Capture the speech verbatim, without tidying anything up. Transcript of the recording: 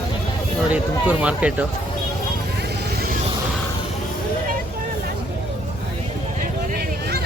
ನೋಡಿ, ತುಮಕೂರು ಮಾರ್ಕೆಟು.